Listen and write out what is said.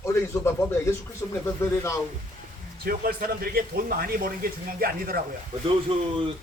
Wole yi zomavɔ me Yesu Kristo mi le veve ɖe na wo. 지옥 갈 사람들에게 돈 많이 버는 게 중요한 게 아니더라고요. But those who